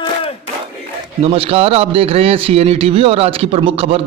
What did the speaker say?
नमस्कार, आप देख रहे हैं CNE TV और आज की प्रमुख खबर।